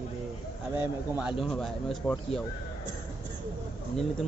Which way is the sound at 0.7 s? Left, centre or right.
Centre.